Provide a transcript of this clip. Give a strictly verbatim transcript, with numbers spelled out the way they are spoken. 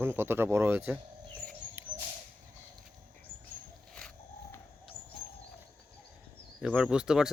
কতটা বড় হয়েছে। এবার বুঝতে পারছেন।